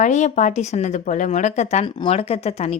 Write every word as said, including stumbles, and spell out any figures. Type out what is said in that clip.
பழைய பாட்டி சொன்னது போல முடக்கத்தான் முடக்கத்தை தனி.